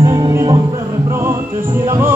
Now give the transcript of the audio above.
Sentimos de reproches y el amor.